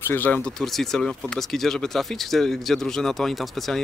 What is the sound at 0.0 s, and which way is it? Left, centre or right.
Speech, left.